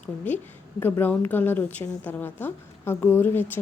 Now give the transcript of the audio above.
ఇంకా brown colour వచ్చిన తర్వాత ఆ గోరువెచ్చని.